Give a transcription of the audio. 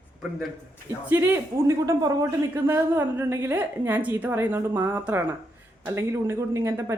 Print എടുത്ത്. ഇച്ചിരി ഉണ്ണിക്കുട്ടൻ പുറകോട്ട് നിൽക്കുന്നതെന്ന് പറഞ്ഞിട്ടുണ്ടെങ്കിൽ ഞാൻ ചീത്ത പറയുന്നതുകൊണ്ട് മാത്രമാണ്. അല്ലെങ്കിൽ ഉണ്ണിക്കുട്ടൻ ഇങ്ങനത്തെ.